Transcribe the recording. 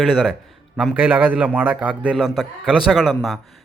ಹೇಳಿದ್ದಾರೆ, ನಮ್ಮ ಕೈಲಿ ಆಗೋದಿಲ್ಲ, ಮಾಡೋಕ್ಕಾಗದೇ ಇಲ್ಲ ಅಂತ ಕೆಲಸಗಳನ್ನು.